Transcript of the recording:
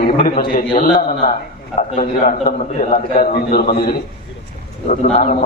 ಹೆಬ್ಬಳ್ಳಿ ಪಂಚಾಯತಿ ಎಲ್ಲ ನನ್ನ ಅಕ್ಕಂದಿರು, ಅಣ್ಣ ತಮ್ಮಂದಿರು, ಎಲ್ಲ ಅಧಿಕಾರಿ ವೃಂದರು ಬಂದಿದ್ದೀರಿ. ಇವತ್ತು ನಾನು.